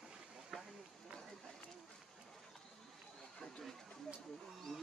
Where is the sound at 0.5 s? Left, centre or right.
Centre.